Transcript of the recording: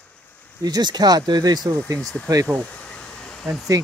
You just can't do these sort of things to people and think